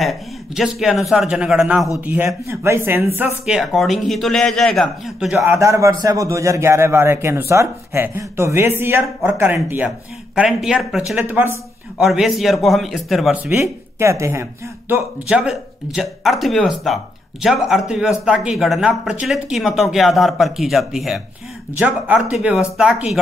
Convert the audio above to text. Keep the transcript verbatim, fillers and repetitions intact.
है जिसके अनुसार जनगणना होती है, वही सेंसस के अकॉर्डिंग ही तो लिया जाएगा। तो जो आधार वर्ष है वो दो हज़ार ग्यारह बारह के अनुसार है। तो बेस ईयर और current year, current year प्रचलित वर्ष और बेस ईयर को हम स्थिर वर्ष भी कहते हैं। तो जब अर्थव्यवस्था जब अर्थव्यवस्था की गणना प्रचलित कीमतों के आधार पर की जाती है, जब अर्थव्यवस्था की।